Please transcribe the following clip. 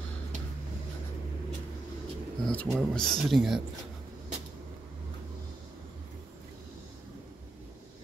That's where it was sitting at.